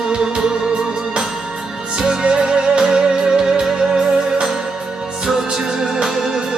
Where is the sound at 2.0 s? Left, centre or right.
Right.